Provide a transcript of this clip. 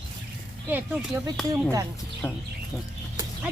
เจ๊ตุ๊กเดี๋ยวไปตื้มกัน ครับ